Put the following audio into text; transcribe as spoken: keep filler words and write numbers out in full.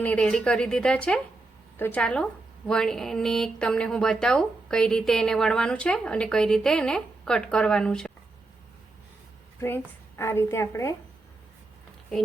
Ready કરી દીધા છે. તો ચાલો, વણીને તમને હું બતાવું કઈ રીતે એને વણવાનું છે અને કઈ રીતે એને કટ કરવાનું છે. ફ્રેન્ડ્સ, આ રીતે આપણે.